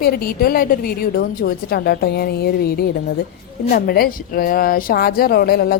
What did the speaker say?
പേര് ഡീറ്റെയിൽ ആയിട്ടൊരു വീഡിയോ ഇടുമെന്ന് ചോദിച്ചിട്ടുണ്ട് കേട്ടോ ഞാൻ ഈ ഒരു വീഡിയോ ഇടുന്നത്. ഇത് നമ്മുടെ ഷാർജ റോഡിലുള്ള